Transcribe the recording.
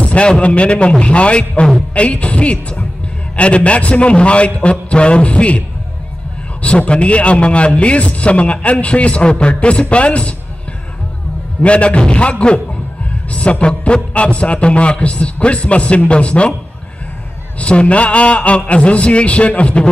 Have a minimum height of 8 feet and a maximum height of 12 feet. So kani ang mga list sa mga entries or participants nga naghago sa pag-put up sa atong mga Christmas symbols, no? So naa ang Association of the